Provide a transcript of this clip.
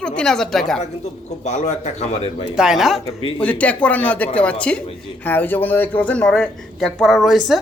3000 টাকা। কিন্তু খুব ভালো একটা খামারের ভাই, তাই না? ওই যে ট্যাগ পরানো দেখতে পাচ্ছি। হ্যাঁ, ওই যে বন্ধুরা দেখতে পাচ্ছেন নরে ট্যাগ পরা রয়েছে।